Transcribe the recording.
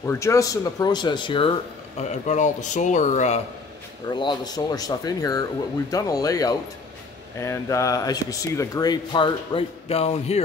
We're just in the process here. I've got all the solar, or a lot of the solar stuff in here. We've done a layout, and as you can see, the gray part right down here.